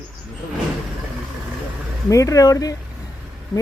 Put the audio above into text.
Metre ఎవరిది?